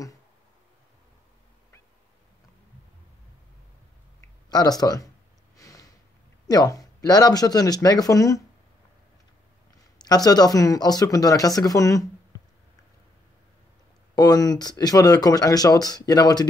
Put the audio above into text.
Ah, das ist toll. Ja, leider habe ich heute nicht mehr gefunden. Hab's heute auf einem Ausflug mit meiner Klasse gefunden. Und ich wurde komisch angeschaut. Jeder wollte